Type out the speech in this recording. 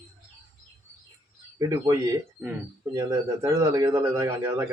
வீட்டுக்கு போய் கொஞ்சம் அந்த தழுதால எழுதால ஏதாவது அங்கே ஏதாவது.